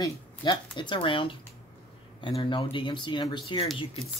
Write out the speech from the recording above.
Yep, it's around. And there are no DMC numbers here, as you can see.